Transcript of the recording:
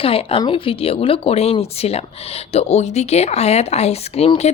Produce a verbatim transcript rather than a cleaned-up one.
খায় আমি ভিডিওগুলো করেই নিচ্ছিলাম। তো ওইদিকে আয়াত আইসক্রিম খেতে।